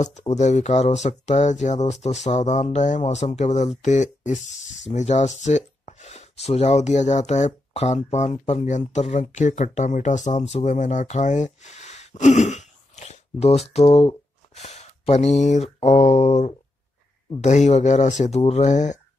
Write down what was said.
उदय विकार हो सकता है। जी हाँ दोस्तों, सावधान रहें। मौसम के बदलते इस मिजाज से सुझाव दिया जाता है, खान पान पर नियंत्रण रखें, खट्टा मीठा शाम सुबह में ना खाएं। दोस्तों, पनीर और दही वगैरह से दूर रहें।